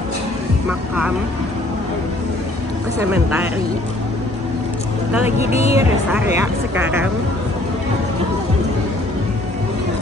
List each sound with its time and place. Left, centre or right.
0.7 s speech: centre
3.0 s speech: centre
5.4 s speech: left
5.8 s speech: centre